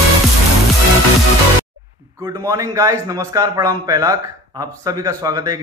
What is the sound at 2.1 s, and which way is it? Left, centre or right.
A man's voice, centre.